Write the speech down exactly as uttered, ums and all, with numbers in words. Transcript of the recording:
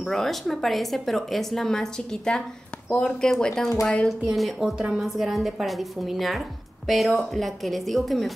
Brush, me parece, pero es la más chiquita porque Wet n Wild tiene otra más grande para difuminar. Pero la que les digo que me